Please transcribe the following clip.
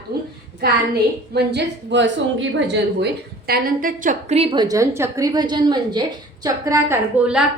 गाणे म्हणजेच सोंगी भजन होय. त्यानंतर चक्री भजन. चक्री भजन म्हणजे चक्राकार गोला.